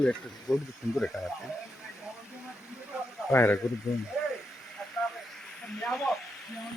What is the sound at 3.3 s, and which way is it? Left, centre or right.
Speech, left.